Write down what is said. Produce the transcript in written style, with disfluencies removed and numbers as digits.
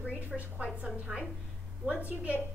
Breed for quite some time. Once you get